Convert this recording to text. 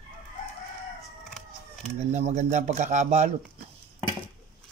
Maganda maganda ang pagkakabalot.